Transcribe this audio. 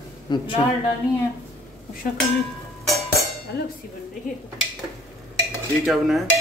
अच्छा। लाल डाली है और शक्ल भी अलग सी बन रही है। ये क्या बनाया?